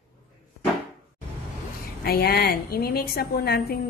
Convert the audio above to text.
Ayan, inimix na po natin.